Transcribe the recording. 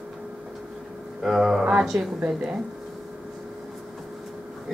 AC cu BD.